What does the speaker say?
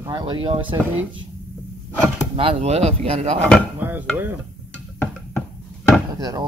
All right, what do you always say, Beach? Might as well if you got it all. Might as well. Look at that oil.